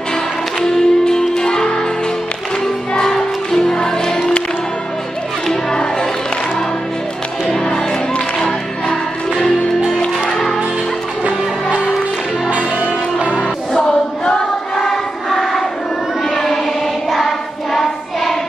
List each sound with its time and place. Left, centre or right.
0.7 s music: centre
3.1 s music: centre
5.5 s music: left
7.6 s music: left
12.4 s music: right
13.4 s choir: left
16.3 s child singing: centre